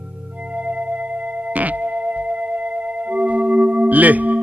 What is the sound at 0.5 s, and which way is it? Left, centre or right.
Music, right.